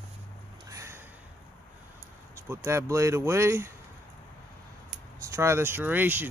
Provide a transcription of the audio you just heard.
Let's put that blade away. Let's try the serration.